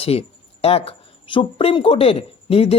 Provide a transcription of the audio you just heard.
১. Supreme কোর্টের নির্দেশ।